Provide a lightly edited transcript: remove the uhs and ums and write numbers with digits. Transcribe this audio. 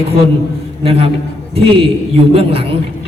คนนะครับที่อยู่เบื้องหลัง